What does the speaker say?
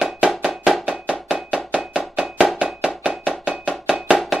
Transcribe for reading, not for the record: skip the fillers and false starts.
(no speech)